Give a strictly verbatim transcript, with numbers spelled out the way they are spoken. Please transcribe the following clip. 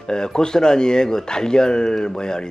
에, 코스텔라니의 그 달걀 모양이.